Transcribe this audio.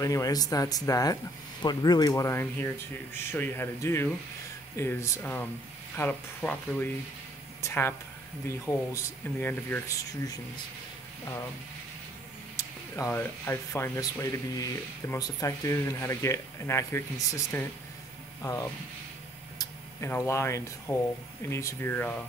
Anyways, that's that. But really what I'm here to show you how to do is how to properly tap the holes in the end of your extrusions. I find this way to be the most effective in how to get an accurate, consistent, and aligned hole in each of your